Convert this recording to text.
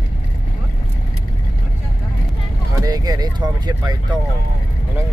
អានេះគេនេះធម្មជាតិបៃតងហ្នឹង។